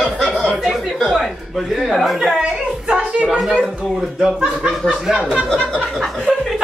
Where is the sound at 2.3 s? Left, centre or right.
Centre.